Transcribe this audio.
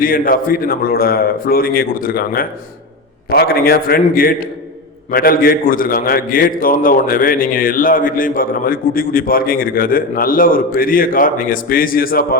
3.5 feet நம்மளோட ஃப்ளோரிங்கே கொடுத்துருக்காங்க. பார்க்குறீங்க, front gate metal gate கொடுத்துருக்காங்க. கேட் திறந்த உடனே நீங்கள் எல்லா வீட்லேயும் பார்க்குற மாதிரி குட்டி குட்டி பார்க்கிங் இருக்காது. நல்ல ஒரு பெரிய கார் நீங்கள் ஸ்பேசியஸாக.